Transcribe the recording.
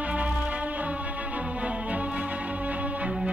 (no speech)